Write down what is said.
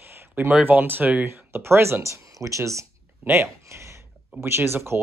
We move on to the present, which is now, which is, of course,